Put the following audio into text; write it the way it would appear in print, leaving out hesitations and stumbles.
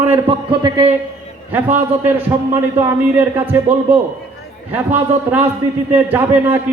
পক্ষ থেকে হেফাজতের সম্মানিত আমিরের কাছে বলবো, হেফাজত রাজনীতিতে যাবে না কি?